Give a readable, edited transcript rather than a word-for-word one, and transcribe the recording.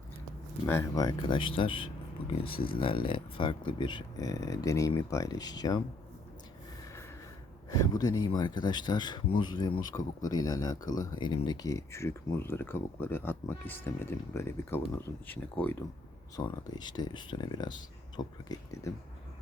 Merhaba arkadaşlar. Bugün sizlerle farklı bir deneyimi paylaşacağım. Bu deneyim arkadaşlar muz ve muz kabukları ile alakalı. Elimdeki çürük muzları, kabukları atmak istemedim. Böyle bir kavanozun içine koydum. Sonra da işte üstüne biraz toprak ekledim.